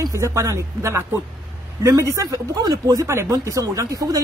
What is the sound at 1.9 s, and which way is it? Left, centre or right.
Speech, right.